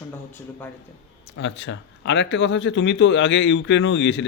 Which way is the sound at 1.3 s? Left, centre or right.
Left.